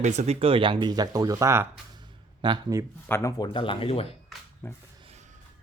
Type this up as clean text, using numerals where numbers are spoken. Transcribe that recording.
เป็นสติกเกอร์อย่างดีจากโตโยต้า นะมีปัดน้ำฝนด้านหลังให้ด้วย นะ